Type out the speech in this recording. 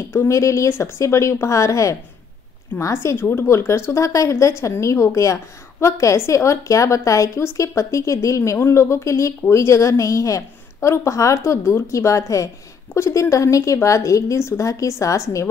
तू मेरे लिए सबसे बड़ी उपहार है। माँ से झूठ बोलकर सुधा का हृदय छन्नी हो गया। वह कैसे और क्या बताए कि उसके पति के दिल में उन लोगों के लिए कोई जगह नहीं है और उपहार तो दूर की बात है। कुछ दिन रहने के बाद एक दिन सुधा की सास ने।